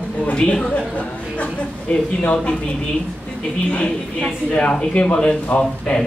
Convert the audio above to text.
Movie. If you know Te Fiti, Te Fiti is the equivalent of Pele.